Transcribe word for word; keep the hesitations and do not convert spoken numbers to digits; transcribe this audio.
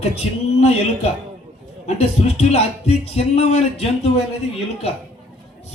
ఒక చిన్న ఎలుక అంటే సృష్టిలో అతి చిన్నమైన జంతువు అనేది ఎలుక.